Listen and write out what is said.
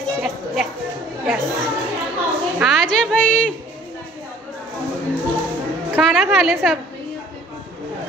Yes yes yes, आ जाए भाई, खाना खा लें सब।